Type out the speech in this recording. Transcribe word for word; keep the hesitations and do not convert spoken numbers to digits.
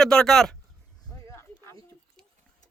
দরকার।